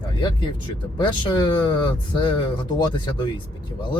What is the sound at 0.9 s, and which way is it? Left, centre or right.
Speech, centre.